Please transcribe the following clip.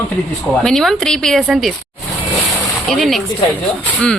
Three తీసుకోవాలి. Minimum three pieces అని తీసుకో. ఇది నెక్స్ట్ సైజు.